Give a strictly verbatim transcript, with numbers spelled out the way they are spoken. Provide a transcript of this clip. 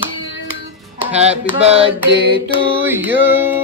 Happy birthday to you.